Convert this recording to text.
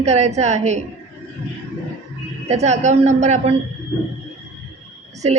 करायचा आहे त्याचा अकाउंट नंबर आपण सिलेक्ट.